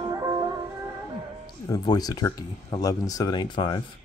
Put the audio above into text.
Voice of Turkey, 11785.